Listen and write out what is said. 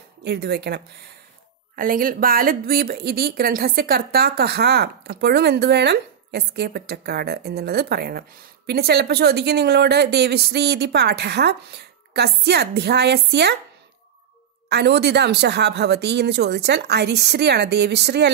എഴുതി വെക്കണം. അല്ലെങ്കിൽ ബാലദ്വീപ് ഇതി ഗ്രന്ഥസ്യ കർത്താ കഹ, അപ്പോഴും എന്ത് വേണം? SK Pottekkatt എന്നുള്ളത് പറയണം. പിന്നെ ചിലപ്പോൾ ചോദിക്കും നിങ്ങളോട്, ദേവിശ്രീ ഇതി പാഠഃ കസ്യ അധ്യായസ്യ അനൂദിത അംശഃ ഭവതി എന്ന് ചോദിച്ചാൽ അരിശ്രീയാണ്, ദേവിശ്രീ.